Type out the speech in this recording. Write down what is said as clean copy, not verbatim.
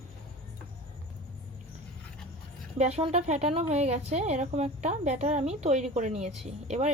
বেসনটা ফেটানো হয়ে গেছে, এরকম একটা ব্যাটার আমি তৈরি করে নিয়েছি। এবার